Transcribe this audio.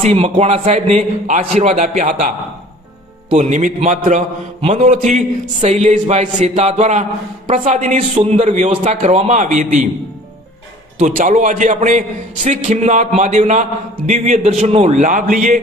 મકવાણા સાહેબને આશીર્વાદ આપ્યા હતા. તો નિમિત્ત માત્ર મનોરથી શૈલેષભાઈ સેતા દ્વારા પ્રસાદીની સુંદર વ્યવસ્થા કરવામાં આવી હતી. તો ચાલો આજે આપણે શ્રી ખીમનાથ મહાદેવના દિવ્ય દર્શનનો લાભ લઈએ.